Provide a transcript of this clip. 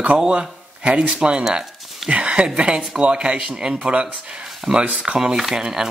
Mercola, how do you explain that? Advanced glycation end products are most commonly found in animal.